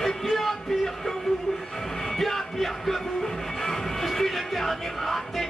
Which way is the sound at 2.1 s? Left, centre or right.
Centre.